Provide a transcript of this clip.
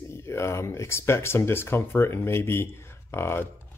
Expect some discomfort and maybe